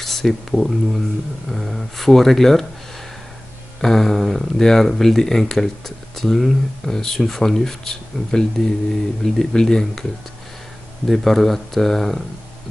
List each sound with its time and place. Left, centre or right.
0.0 s speech: centre
3.8 s speech: centre
11.1 s speech: centre